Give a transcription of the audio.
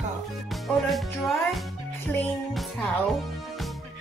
On a dry, clean towel,